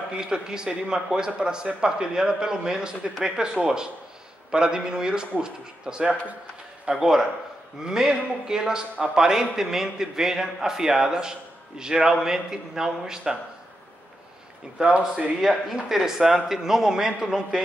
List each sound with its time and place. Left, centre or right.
0.1 s a man's voice: centre
6.9 s a man's voice: centre
15.0 s speech: right
15.4 s a man's voice: centre